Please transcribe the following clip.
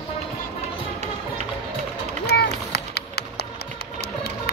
Yes.